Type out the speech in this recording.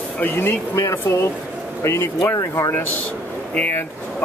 A unique manifold, a unique wiring harness, and